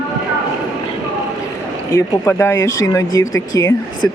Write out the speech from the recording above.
І попадаєш іноді в такі ситуації.